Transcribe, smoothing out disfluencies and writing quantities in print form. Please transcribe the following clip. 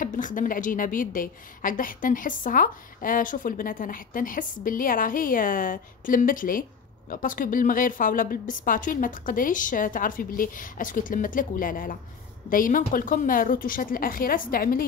نخدم العجينة بيدي هكذا حتى نحسها. شوفوا البنات، أنا حتى نحس باللي راهي تلمت لي، parce que بالمغرفه ولا بال spatule ما تقدريش تعرفي باللي est-ce que تلمت لك ولا لا. لا، دائما نقول لكم الروتوشات الأخيرة استعملي.